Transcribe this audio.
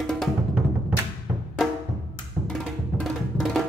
(no speech)